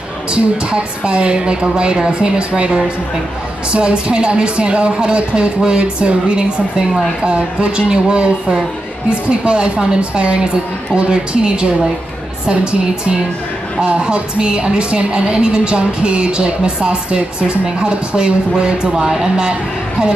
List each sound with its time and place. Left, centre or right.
0.3 s a woman's voice: right
13.7 s a woman's voice: right